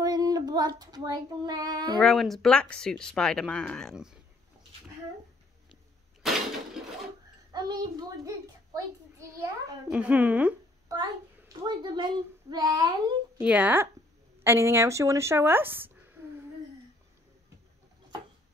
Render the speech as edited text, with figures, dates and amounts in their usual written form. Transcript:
In the black Spider-Man. Rowan's black suit Spider-Man. I mean, right here. Mm-hmm. By Spider-Man Ren. Yeah. Anything else you want to show us?